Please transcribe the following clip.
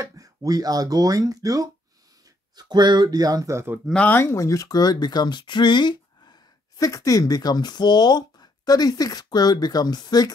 We are going to square root the answer. So 9, when you square it, becomes 3. 16 becomes 4. 36 square root becomes 6.